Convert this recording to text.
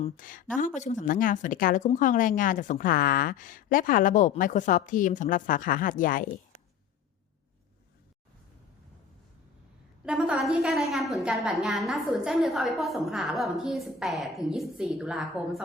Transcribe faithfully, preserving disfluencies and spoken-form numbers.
ณ ห้องประชุมสำนักงานสวัสดิการและคุ้มครองแรงงานจังหวัดสงขลา และผ่านระบบ Microsoft Teams สำหรับสาขาหาดใหญ่ เรามาต่อกันที่การรายงานผลการปฏิบัติงานณศูนย์แจ้งเตือนความอภิปสงขลาระหว่างวันที่ สิบแปด ถึง ยี่สิบสี่ ตุลาคม